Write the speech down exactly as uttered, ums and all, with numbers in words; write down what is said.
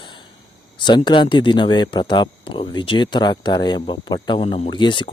ಸಂಕ್ರಾಂತಿ ದಿನವೇ ಪ್ರತಾಪ್ ವಿಜೇತರಾಗ್ತಾರೆ ಎಂಬ ಪಟ್ಟವನ್ನು ಮುಡಿಗೇರಿಸಿಕೊಂಡು.